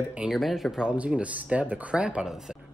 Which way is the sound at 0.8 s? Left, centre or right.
Centre.